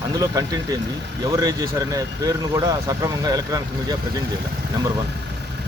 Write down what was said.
అందులో కంటెంట్ ఏంది, ఎవరు రేజ్ చేశారనే పేరును కూడా సక్రమంగా electronic media present చేయాలి, నెంబర్ 1.